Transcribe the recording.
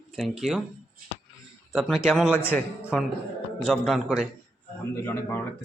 Thank you. তো আপনার কেমন লাগছে ফোন জব ডান করে? আলহামদুলিল্লাহ, অনেক ভালো লাগতেছে।